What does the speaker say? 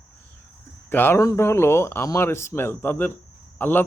কারণটা হলো আমার স্মেল, তাদের আল্লাহ।